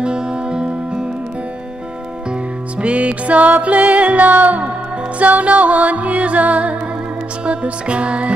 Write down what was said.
Speak softly, love, so no one hears us but the sky.